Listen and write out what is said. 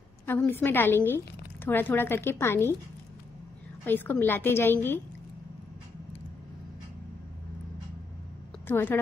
अब हम इसमें डालेंगे थोड़ा थोड़ा करके पानी और इसको मिलाते जाएंगे। थोड़ा थोड़ा।